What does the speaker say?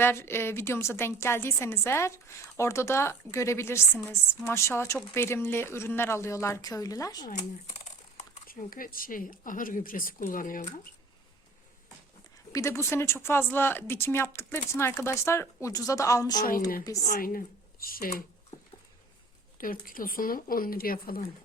Videomuza denk geldiyseniz eğer orada da görebilirsiniz. Maşallah çok verimli ürünler alıyorlar köylüler. Aynen. Çünkü ahır gübresi kullanıyorlar. Bir de bu sene çok fazla dikim yaptıkları için arkadaşlar ucuza da almış olduk biz. Aynen. 4 kilosunu 10 liraya falan.